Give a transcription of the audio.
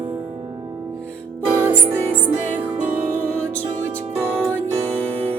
Пастись не хочуть коні.